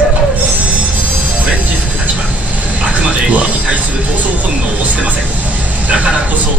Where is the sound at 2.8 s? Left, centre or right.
Right.